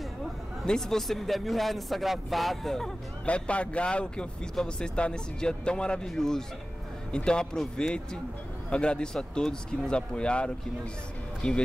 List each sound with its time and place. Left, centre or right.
0.7 s speech: centre
3.3 s speech: left